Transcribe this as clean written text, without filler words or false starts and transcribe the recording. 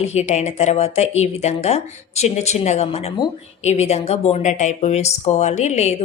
Heat అయిన తర్వాత ఈ విధంగా చిన్న చిన్నగా మనము ఈ విధంగా బోండా టైపు వేసుకోవాలి. లేదు.